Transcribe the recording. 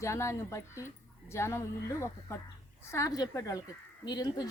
జనాన్ని బట్టి జనం ఇల్లు ఒక కట్టు సార్ చెప్పాడు వాళ్ళకి, మీరు ఇంత.